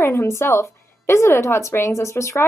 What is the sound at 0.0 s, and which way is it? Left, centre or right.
A woman's voice, left.